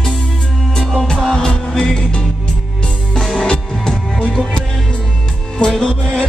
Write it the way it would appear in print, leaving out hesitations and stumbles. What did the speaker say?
Para mí. Hoy comprendo, puedo ver.